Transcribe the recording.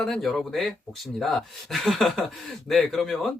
여러분의 몫입니다. 네, 그러면.